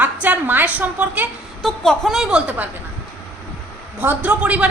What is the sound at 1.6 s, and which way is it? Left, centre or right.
Speech, centre.